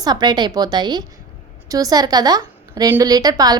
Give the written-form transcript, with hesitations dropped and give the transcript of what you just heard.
Separate అయిపోతాయి. చూసారు కదా, 2 లీటర్ పాల.